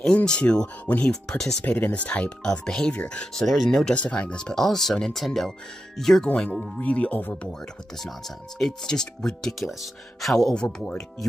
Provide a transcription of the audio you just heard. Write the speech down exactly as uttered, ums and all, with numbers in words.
Into when he participated in this type of behavior. So there's no justifying this, but also Nintendo, you're going really overboard with this nonsense. It's just ridiculous how overboard you